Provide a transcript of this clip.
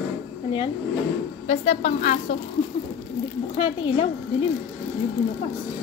Ano yan? Basta pang aso. Buksan natin ilaw. Dilim. Yung binukas.